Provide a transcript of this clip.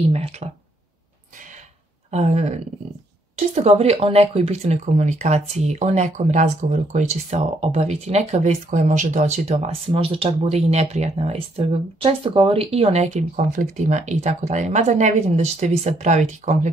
I metla. Često govori o nekoj bitnoj komunikaciji, o nekom razgovoru koji će se obaviti, neka vest koja može doći do vas, možda čak bude i neprijatna vest. Često govori i o nekim konfliktima i tako dalje. Mada ne vidim da ćete vi sad praviti konflikt.